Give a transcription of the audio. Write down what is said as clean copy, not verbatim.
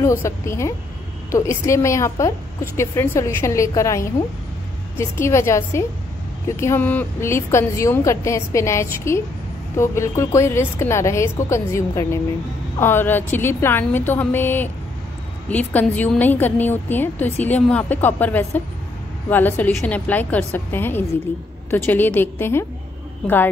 हो सकती हैं, तो इसलिए मैं यहाँ पर कुछ डिफरेंट सॉल्यूशन लेकर आई हूँ, जिसकी वजह से, क्योंकि हम लीफ कंज्यूम करते हैं स्पिनच की, तो बिल्कुल कोई रिस्क ना रहे इसको कंज्यूम करने में। और चिली प्लांट में तो हमें लीफ कंज्यूम नहीं करनी होती है, तो इसीलिए हम वहाँ पे कॉपर वेसल वाला सॉल्यूशन अप्लाई कर सकते हैं इजीली। तो चलिए देखते हैं।